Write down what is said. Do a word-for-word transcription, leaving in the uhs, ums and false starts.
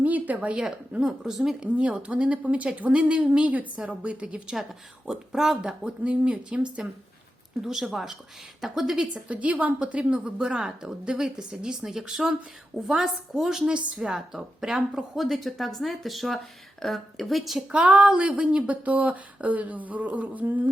Помітив, а я, ну, розумієте, ні, от вони не помічають, вони не вміють це робити, дівчата. От правда, от не вміють, їм з цим дуже важко. Так от дивіться, тоді вам потрібно вибирати, от дивитися, дійсно, якщо у вас кожне свято прям проходить отак, знаєте, що е, ви чекали, ви нібито е,